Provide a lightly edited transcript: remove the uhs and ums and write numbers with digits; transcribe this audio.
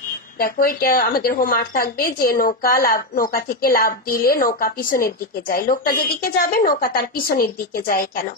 দেখো, এটা আমাদের হোমওয়ার্ক থাকবে যে নৌকা থেকে লাফ দিলে নৌকা পিছনের দিকে যায়, লোকটা যেদিকে যাবে নৌকা তার পিছনের দিকে যায় কেন?